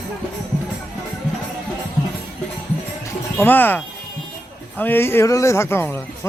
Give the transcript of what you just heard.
ওমা, আমি এই হোটেলেই থাকতাম আমরা।